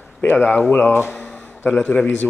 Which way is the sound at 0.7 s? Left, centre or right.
Left.